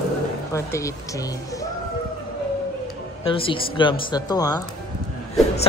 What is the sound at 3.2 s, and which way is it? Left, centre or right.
Speech, centre.